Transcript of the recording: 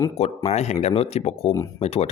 กฎหมายแห่งแดนมนุษย์ที่ปกคลุมไม่ทั่ว